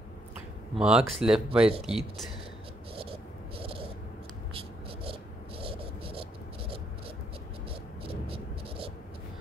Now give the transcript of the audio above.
Marks left by teeth.